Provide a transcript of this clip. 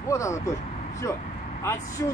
Вот она точка. Все. Отсюда.